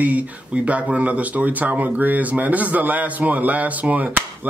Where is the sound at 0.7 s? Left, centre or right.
Right.